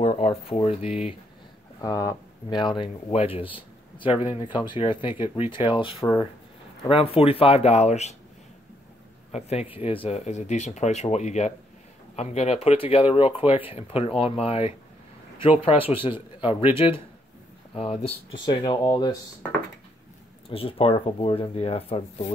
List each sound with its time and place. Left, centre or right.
0.0 s speech: left
1.8 s speech: centre
9.3 s speech: left